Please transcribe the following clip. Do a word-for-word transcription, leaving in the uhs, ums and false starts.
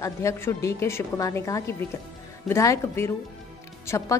अध्यक्ष डी के शिवकुमार ने कहा कि विधायक वीरू छप्पा।